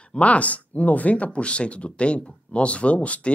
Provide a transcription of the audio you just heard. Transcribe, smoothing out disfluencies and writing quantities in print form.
Mas, em 90% do tempo, nós vamos ter